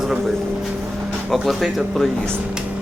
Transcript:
Зробити? Оплатити от проїзд.